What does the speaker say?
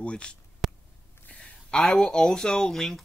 Which I will also link